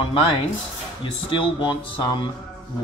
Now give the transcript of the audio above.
On mains, you still want some